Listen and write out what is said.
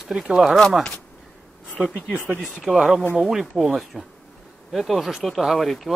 3 килограмма 105-110 килограммового улья полностью. Это уже что-то говорит.